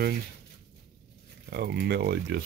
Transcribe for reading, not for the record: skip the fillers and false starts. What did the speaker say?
Oh, Millie just